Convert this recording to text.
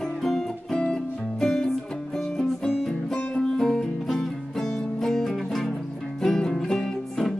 (no speech)